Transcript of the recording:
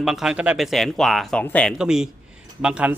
บางคันก็ได้ไปแสนกว่า200,000ก็มี บางคัน